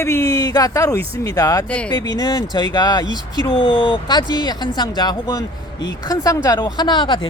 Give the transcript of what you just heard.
택배비가 따로 있습니다. 네. 택배비는 저희가 20kg까지 한 상자 혹은 이 큰 상자로 하나가 될